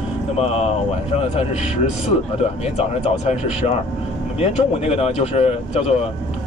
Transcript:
那么晚上的餐是14啊，对吧？明天早上的早餐是12。那么明天中午那个呢，就是叫做。